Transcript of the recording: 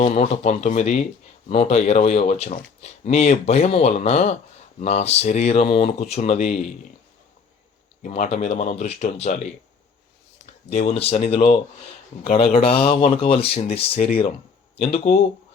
119 120 వచనం, నీ భయము వలన నా శరీరము వణుకుచున్నది. ఈ మాట మీద మనం దృష్టి ఉంచాలి. దేవుని సన్నిధిలో గడగడా వణకవలసింది శరీరం. ఎందుకు?